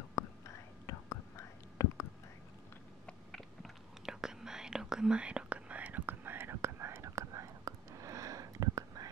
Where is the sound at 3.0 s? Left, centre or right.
Centre.